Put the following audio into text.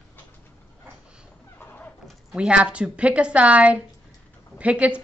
We have to pick a side, pick its